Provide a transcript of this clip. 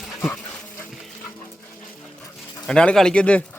രണ്ടാൾ കളിക്കുന്നത്.